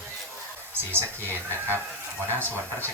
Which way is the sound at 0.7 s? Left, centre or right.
Right.